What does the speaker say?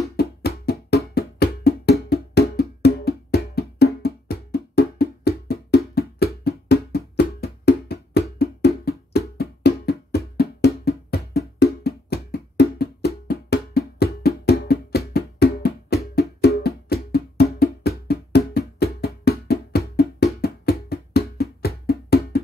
(no speech)